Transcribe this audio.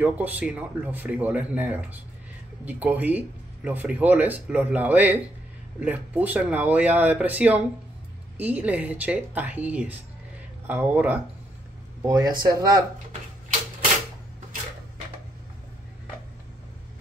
Yo cocino los frijoles negros. Y cogí los frijoles, los lavé, les puse en la olla de presión y les eché ajíes. Ahora voy a cerrar.